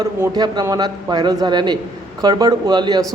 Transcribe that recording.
मोठ्या प्रमाणात व्हायरल झाल्याने खळबळ उडाली असून.